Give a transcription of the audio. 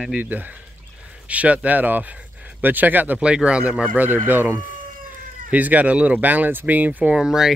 I need to shut that off. But check out the playground that my brother built him. He's got a little balance beam for him right